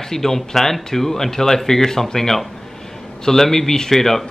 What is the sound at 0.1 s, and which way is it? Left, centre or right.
Speech, centre.